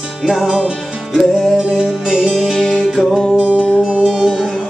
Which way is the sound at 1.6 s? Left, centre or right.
Centre.